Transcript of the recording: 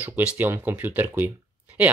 Su questi home computer qui. E